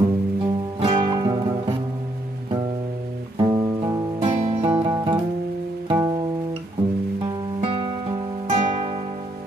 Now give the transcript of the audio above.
(no speech)